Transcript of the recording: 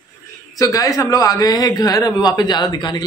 So guys हम लोग आ गए हैं घर। अभी वहाँ पे ज़्यादा दिखाने के